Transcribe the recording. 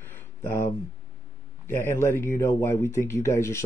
And letting you know why we think you guys are so